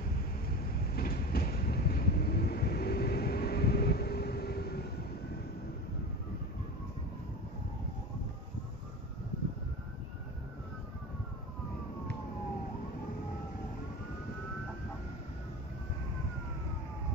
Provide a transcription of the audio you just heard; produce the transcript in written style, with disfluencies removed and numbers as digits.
(no speech)